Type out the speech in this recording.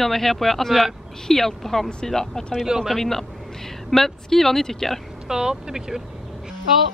Jag hejar på. Alltså jag är helt på hans sida att han vill att han ska vinna. Men skriv vad ni tycker. Ja, det blir kul. Ja,